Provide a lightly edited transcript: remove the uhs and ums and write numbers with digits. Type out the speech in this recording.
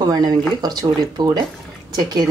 വേണമെങ്കിൽ കുറച്ചുകൂടി ഉപ്പ് കൂടെ ചെക്ക് ചെയ്ത്.